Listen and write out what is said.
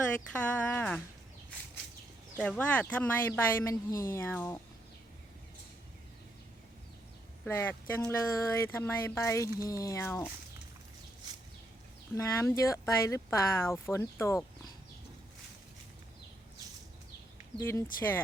เลยค่ะ แต่ว่าทำไมใบมันเหี่ยว แปลกจังเลยทำไมใบเหี่ยว น้ำเยอะไปหรือเปล่า ฝนตก ดินแฉะ